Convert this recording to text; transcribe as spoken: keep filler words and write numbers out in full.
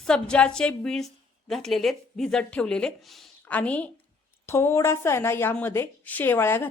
सब्जाचे बीज घातलेले आहेत, भिजत ठेवलेले, आणि थोडासा आहे ना यामध्ये शेवाळ्या घात.